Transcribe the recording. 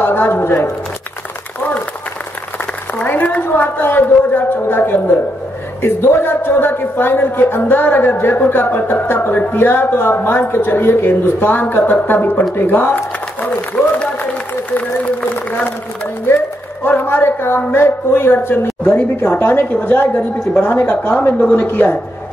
आगाज हो जाएगा। और फाइनल जो आता है 2014 के अंदर, इस 2014 के फाइनल के अंदर अगर जयपुर का तख्ता पलट दिया तो आप मान के चलिए कि हिंदुस्तान का तख्ता भी पलटेगा और जोरदार तरीके से नरेंद्र मोदी प्रधानमंत्री बनेंगे और हमारे काम में कोई अड़चन नहीं। गरीबी के हटाने के बजाय गरीबी के बढ़ाने का काम इन लोगों ने किया है।